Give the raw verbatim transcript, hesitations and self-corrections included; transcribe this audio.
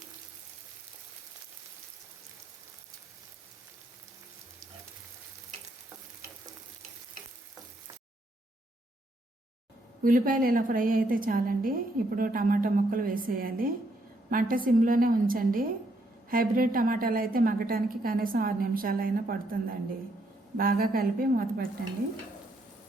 ఉల్లిపాయలు ఇలా ఫ్రై అయితే చాలండి. ఇప్పుడు టమాటా ముక్కలు వేసేయాలి. మంట సిమ్లోనే ఉంచండి. హైబ్రిడ్ టమాటాలు అయితే మగ్గటానికి కనీసం ఆరు నిమిషాలైనా పడుతుందండి. బాగా కలిపి మూత పెట్టండి.